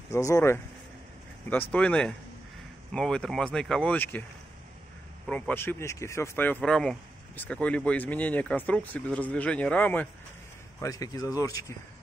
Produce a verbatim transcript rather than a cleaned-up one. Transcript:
Зазоры достойные, новые тормозные колодочки, промподшипнички, все встает в раму без какой-либо изменения конструкции, без раздвижения рамы. Смотрите, какие зазорчики.